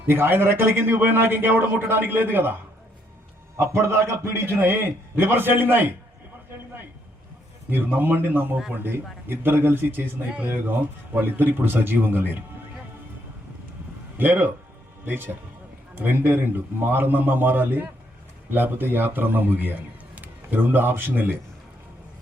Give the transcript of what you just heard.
ఇక ఆయన రెక్కల కిందికి పోయినాక ఇంకెవడ ముట్టడానికి లేదు కదా. అప్పటిదాకా పీడించినాయి, రివర్స్ వెళ్ళినాయి. మీరు నమ్మండి నమ్మకండి, ఇద్దరు కలిసి చేసిన ఈ ప్రయోగం వాళ్ళిద్దరు ఇప్పుడు సజీవంగా లేరు, లేచారు. రెండే రెండు, మారనన్నా మారాలి, లేకపోతే యాత్రన్నా ముగియాలి. రెండు ఆప్షనే లేదు.